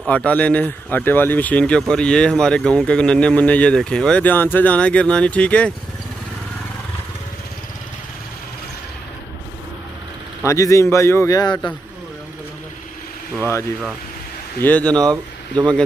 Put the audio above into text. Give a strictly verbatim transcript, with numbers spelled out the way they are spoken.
आटा लेने आटे वाली मशीन के ऊपर। ये हमारे गांव के नन्हे मुन्ने, ये देखें। ओए ध्यान से जाना है, गिरना नहीं, ठीक है। हाँ जी जीम भाई, हो गया आटा? वाह जी वाह। ये जनाब जो मैं।